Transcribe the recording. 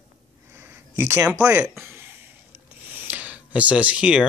You can't play it. It says here.